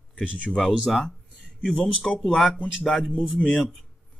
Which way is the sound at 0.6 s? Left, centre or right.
Centre.